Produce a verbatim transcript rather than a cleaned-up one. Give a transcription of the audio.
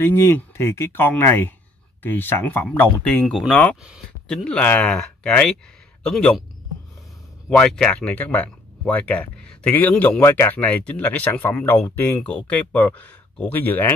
Tuy nhiên thì cái con này thì sản phẩm đầu tiên của nó chính là cái ứng dụng Wirecard này các bạn. Wirecard thì cái ứng dụng Wirecard này chính là cái sản phẩm đầu tiên của cái của cái dự án.